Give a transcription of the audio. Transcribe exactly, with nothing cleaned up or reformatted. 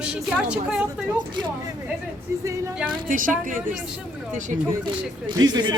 Bir şey gerçek hayatta yok ya. Evet. Biz eğlendik. Teşekkür Yani ben öyle ederiz. yaşamıyorum. Çok Teşekkür ederiz. teşekkür ederim. Biz de.